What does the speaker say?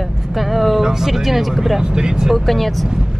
В середину декабря. Ой, конец.